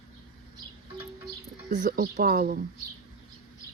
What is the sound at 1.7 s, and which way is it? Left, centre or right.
Speech, right.